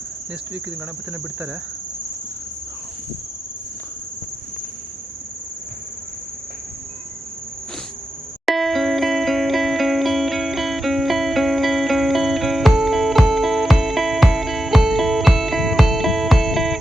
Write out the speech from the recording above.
Next week ಇದು ಗಣಪತಿನ ಬಿಡ್ತಾರೆ.